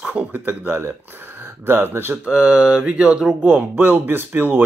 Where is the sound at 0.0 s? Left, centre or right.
Right.